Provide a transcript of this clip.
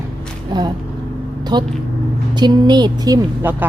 ทด ทินนี่ทิมแล้วก็